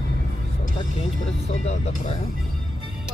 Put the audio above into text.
O sol tá quente, parece o sol da praia.